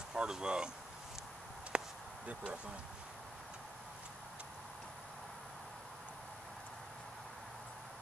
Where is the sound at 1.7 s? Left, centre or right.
Right.